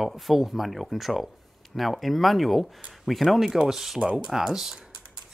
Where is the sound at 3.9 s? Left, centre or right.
Right.